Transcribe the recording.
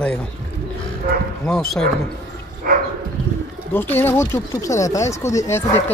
रहेगा वहाँ उस साइड में। दोस्तों ये ना बहुत चुप चुप सा रहता है, इसको ऐसे देख कर।